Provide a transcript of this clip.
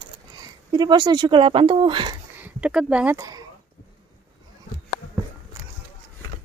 Jadi pos 7 ke 8 tuh deket banget.